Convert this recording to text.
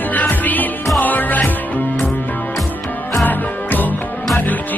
I feel alright. I go.